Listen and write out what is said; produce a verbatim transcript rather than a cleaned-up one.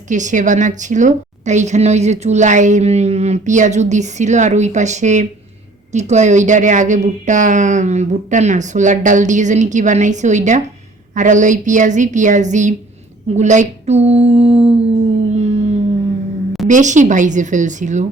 সে বানাচ্ছিল। তাই এখানে ওই যে চুলায় পেঁয়াজু দিচ্ছিল, আর ওই পাশে কি কয় ওইটারে আগে ভুট্টা ভুট্টা না ছোলার ডাল দিয়ে জানি কি বানাইছে ওইটা, আর হলো ওই পেঁয়াজি পেঁয়াজি গুলা একটু বেশি ভাইজে ফেলছিল।